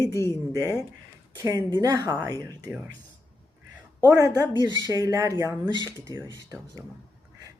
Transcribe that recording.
Dediğinde kendine hayır diyorsun. Orada bir şeyler yanlış gidiyor işte o zaman.